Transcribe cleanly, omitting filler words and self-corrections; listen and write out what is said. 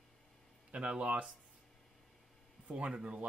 And I lost 411.